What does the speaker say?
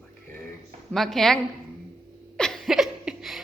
มักแฮง มักแฮง.